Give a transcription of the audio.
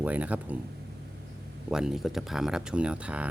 วยนะครับผม วันนี้ก็จะพามารับชมแนวทาง